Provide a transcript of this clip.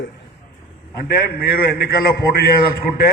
అంటే మీరు ఎన్నికల్లో పోటీ చేయదలుచుకుంటే.